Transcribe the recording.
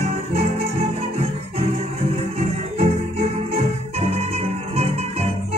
(no speech)